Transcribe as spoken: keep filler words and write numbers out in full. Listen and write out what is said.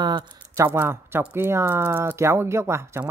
chọc vào, chọc cái uh, kéo cái ghiếc vào chẳng.